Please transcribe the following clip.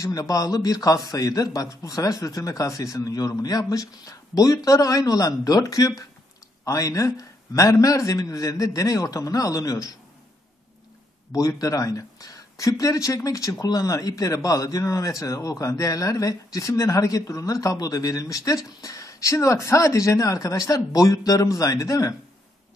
Bağlı bir katsayıdır. Bak bu sefer sürtünme katsayısının yorumunu yapmış. Boyutları aynı olan 4 küp aynı mermer zemin üzerinde deney ortamına alınıyor. Boyutları aynı. Küpleri çekmek için kullanılan iplere bağlı dinamometrede okunan değerler ve cisimlerin hareket durumları tabloda verilmiştir. Şimdi bak sadece ne arkadaşlar? Boyutlarımız aynı değil mi?